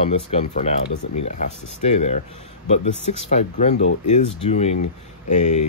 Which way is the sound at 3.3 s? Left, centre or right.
Centre.